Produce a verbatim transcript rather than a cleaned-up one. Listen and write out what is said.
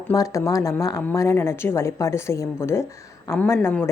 ஆத்மார்த்தமாக நம்ம அம்மனை நினச்சி வழிபாடு செய்யும்போது அம்மன் நம்முடைய.